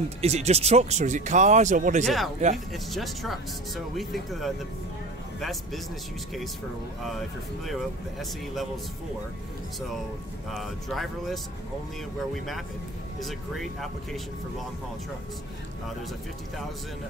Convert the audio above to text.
Is it just trucks or is it cars or what is it? Yeah, it's just trucks. So we think the best business use case for, if you're familiar with the SAE levels 4, so driverless only where we map it, is a great application for long haul trucks. There's a 50,000